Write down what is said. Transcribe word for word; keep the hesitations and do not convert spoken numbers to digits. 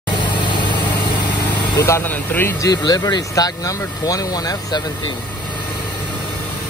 two thousand three Jeep Liberty, stock number twenty-one F seventeen.